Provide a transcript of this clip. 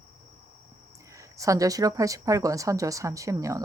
선조실록 88권 선조 30년.